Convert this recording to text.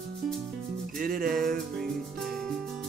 Did it every day.